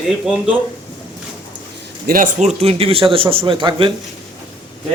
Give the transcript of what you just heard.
এই পর্যন্ত। দিনাজপুর তুহিন টিভির সাথে সবসময় থাকবেন।